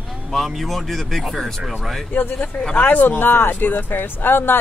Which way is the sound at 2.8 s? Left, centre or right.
Left.